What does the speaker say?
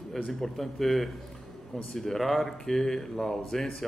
Es importante considerar que la ausencia.